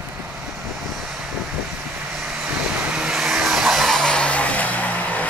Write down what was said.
(no speech)